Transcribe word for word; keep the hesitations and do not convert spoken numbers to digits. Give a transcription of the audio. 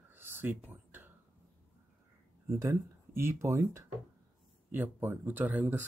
C point, and then E point, F point, which are having the